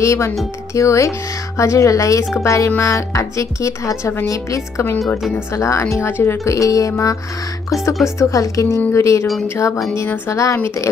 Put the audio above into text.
भन्नुहुँदै थियो है। हजुरहरूलाई यसको बारेमा अझै के थाहा छ भने प्लिज कमेन्ट गरिदिनुहोस् होला। अनि हजुरहरूको एरियामा कस्तो कस्तो खालके निङ्गुरेहरू हुन्छ भनिदिनुहोस् होला। हामी त।